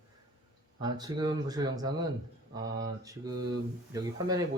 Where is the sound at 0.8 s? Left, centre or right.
Centre.